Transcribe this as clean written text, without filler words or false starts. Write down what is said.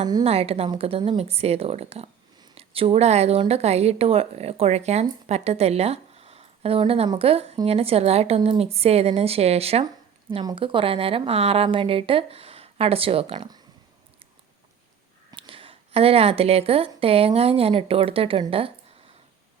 നന്നായിട്ട് നമുക്കിതൊന്ന് മിക്സ് ചെയ്ത് കൊടുക്കാം. ചൂടായതുകൊണ്ട് കൈയിട്ട് കുഴയ്ക്കാൻ പറ്റത്തില്ല. അതുകൊണ്ട് നമുക്ക് ഇങ്ങനെ ചെറുതായിട്ടൊന്ന് മിക്സ് ചെയ്തതിന് ശേഷം നമുക്ക് കുറേ നേരം ആറാൻ വേണ്ടിയിട്ട് അടച്ചു വെക്കണം. അതിനകത്തിലേക്ക് തേങ്ങ ഞാൻ ഇട്ട് കൊടുത്തിട്ടുണ്ട്.